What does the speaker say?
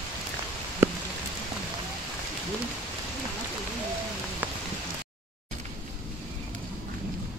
(no speech)